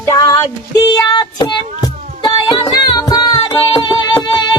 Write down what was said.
ডাক দিয়াছেন দয়াল আমারে।